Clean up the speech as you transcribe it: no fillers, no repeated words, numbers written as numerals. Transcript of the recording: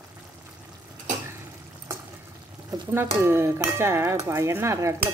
இந்த புண்ணாக்கு கரைச்சா இப்போ எண்ணெய் ஆடுற இடத்துல.